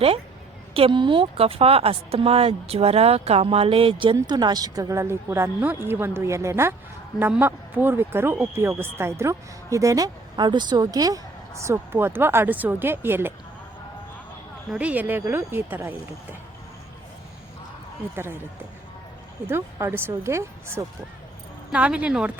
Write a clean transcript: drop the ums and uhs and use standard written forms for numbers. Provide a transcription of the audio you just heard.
ಕೆಮ್ಮು, ಕಫ, ಅಸ್ತಮಾ, ಜ್ವರ, ಕಾಮಾಲೆ, ಜಂತುನಾಶಕಗಳಲ್ಲಿ ಕೂಡ ಈ ಒಂದು ಎಲೆನ ನಮ್ಮ ಪೂರ್ವಿಕರು ಉಪಯೋಗಿಸ್ತಾ ಇದ್ರು. ಇದೇನೆ ಅಡುಸೋಗೆ ಸೊಪ್ಪು ಅಥವಾ ಅಡುಸೋಗೆ ಎಲೆ. ನೋಡಿ, ಎಲೆಗಳು ಈ ಥರ ಇರುತ್ತೆ, ಈ ಥರ ಇರುತ್ತೆ. ಇದು ಅಡುಸೋಗೆ ಸೊಪ್ಪು. ನಾವಿಲ್ಲಿ ನೋಡ್ತಾ.